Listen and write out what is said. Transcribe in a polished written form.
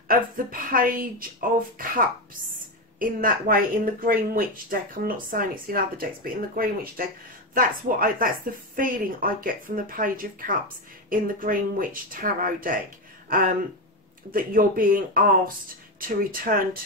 Of the Page of Cups in that way, in the Greenwitch deck. I'm not saying it's in other decks, but in the Green Witch deck, that's the feeling I get from the Page of Cups in the Green Witch Tarot deck, that you're being asked to return.